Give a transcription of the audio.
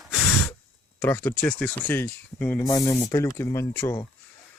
Трактор чистий, сухий, ну, немає на ньому пилюки, немає нічого.